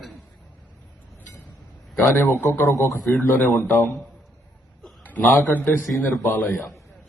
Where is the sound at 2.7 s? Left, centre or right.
Left.